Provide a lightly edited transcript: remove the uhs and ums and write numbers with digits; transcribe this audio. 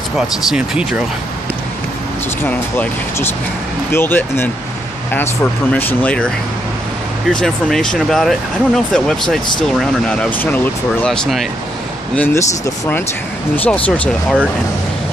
Spots in San Pedro. It's just kind of like just build it and then ask for permission later. Here's information about it. I don't know if that website's still around or not. I was trying to look for it last night. And then this is the front. There's all sorts of art and